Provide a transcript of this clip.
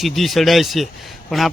સીધી ચડાય છે, પણ.